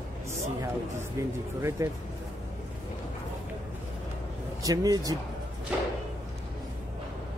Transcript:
See how it is being decorated. جميل جدا.